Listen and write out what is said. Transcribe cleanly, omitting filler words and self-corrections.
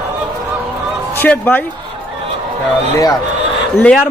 Shade ভাই? Layer. Layer.